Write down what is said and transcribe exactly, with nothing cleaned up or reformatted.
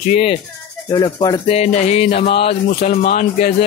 पूछिए। बोले पढ़ते नहीं नमाज मुसलमान कैसे।